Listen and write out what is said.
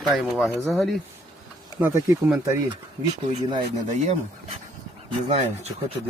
Звертаємо уваги взагалі на такі коментарі, відповіді навіть не даємо. Не знаю, чи хоче.